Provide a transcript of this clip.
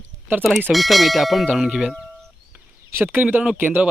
तर चला, ही सविस्तर माहिती आपण जाणून घेऊयात. शेतकरी मित्रांनो, केंद्र.